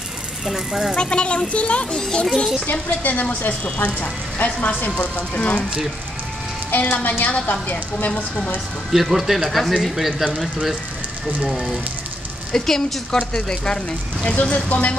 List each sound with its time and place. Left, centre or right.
0.5 s speech: centre
0.9 s speech: left
2.2 s a woman's voice: centre
2.6 s speech: left
6.7 s speech: left
8.9 s speech: centre
11.4 s a woman's voice: centre
14.2 s speech: left